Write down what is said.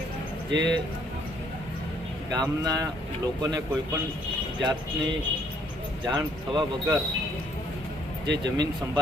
જે ગામના લોકોને કોઈપણ જાતની જાણ થવા વગર જે જમીન સંભાળ.